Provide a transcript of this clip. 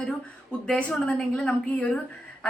ഒരു ഉദ്ദേശം ഉണ്ടെന്നുണ്ടെങ്കിൽ നമുക്ക് ഈ ഒരു